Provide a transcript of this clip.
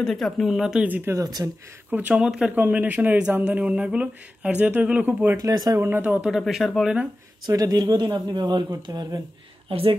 দেখে আপনি ওড়নাতেই জিতে যাচ্ছেন। খুব চমৎকার কম্বিনেশনের এই জামদানি ওড়নাগুলো। আর যেহেতু এগুলো খুব ওয়েটলেস হয়, ওড়নাতে অতটা প্রেশার পড়ে না, সো এটা দীর্ঘদিন আপনি ব্যবহার করতে পারবেন। আর যে